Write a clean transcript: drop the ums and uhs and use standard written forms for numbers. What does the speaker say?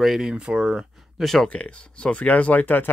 Waiting for the showcase. So if you guys like that type